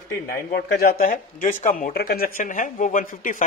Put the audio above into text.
59 what का जाता है। जो इसका मोटर कंजप्शन है वो 155।